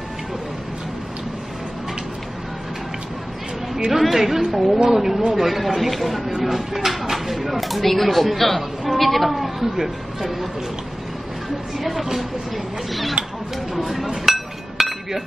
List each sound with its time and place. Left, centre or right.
4.1 s a woman's voice: centre
4.8 s a woman's voice: centre
11.8 s speech: centre
13.2 s speech: right
13.7 s clink: centre